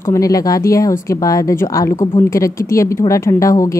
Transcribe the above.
को मैंने लगा दिया है। उसके बाद जो आलू को भून के रखी थी अभी थोड़ा ठंडा हो गया।